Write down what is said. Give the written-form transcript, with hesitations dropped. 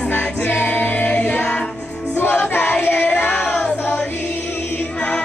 Nadzieja, Złota Jerozolima.